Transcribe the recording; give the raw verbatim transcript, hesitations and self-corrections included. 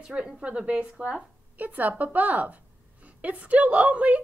It's written for the bass clef, it's up above. It's still lonely.